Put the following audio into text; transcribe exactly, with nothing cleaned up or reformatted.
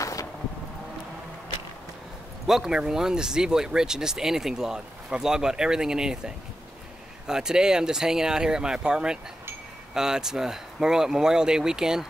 Welcome everyone, this is Evil eight Rich and this is the Anything Vlog, where I vlog about everything and anything. Uh, today I'm just hanging out here at my apartment. Uh, it's Memorial Day weekend.